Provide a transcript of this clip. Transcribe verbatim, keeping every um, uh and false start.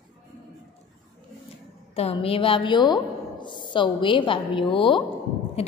તમે વાવ્યો, સૌએ વાવ્યો.